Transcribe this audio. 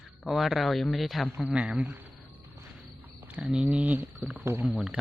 เพราะว่าเรายังไม่ได้ทำห้องน้ำอันนี้นี่คุณครูองุ่น